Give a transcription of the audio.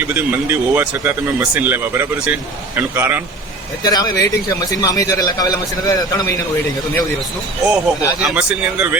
બધી મંદી હોવા છતાં તમે મશીન લેવા, બરાબર છે? એનું કારણ? અત્યારે અમે વેઇટિંગ છે મશીનમાં. અમે જ્યારે લખાવેલા મશીન હતા, 3 મહિનાનું વેઇટિંગ હતું, 90 દિવસનું. ઓહો, આ મશીનની અંદર.